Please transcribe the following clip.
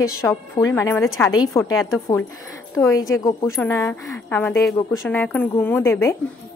সব ফুল, মানে আমাদের ছাদেই ফোটে এত ফুল। তো এই যে গোপুসোনা, আমাদের গোপুসোনা এখন ঘুমও দেবে।